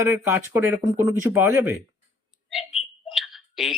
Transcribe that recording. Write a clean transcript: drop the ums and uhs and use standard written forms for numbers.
কাজ করে এরকম কোনো কিছু পাওয়া যাবে? এই।